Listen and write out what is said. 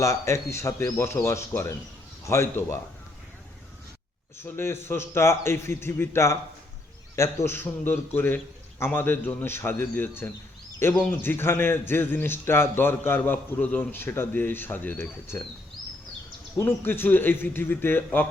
একই সাথে বসবাস করেন হয়তোবা। আসলে স্রষ্টা এই পৃথিবীটা এত সুন্দর করে আমাদের জন্য সাজিয়ে দিয়েছেন এবং যেখানে যে জিনিসটা দরকার বা প্রয়োজন সেটা দিয়েই সাজিয়ে রেখেছেন। কোনো কিছু এই পৃথিবীতে।